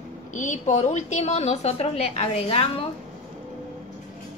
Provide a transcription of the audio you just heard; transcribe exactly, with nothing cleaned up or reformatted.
Y por último nosotros le agregamos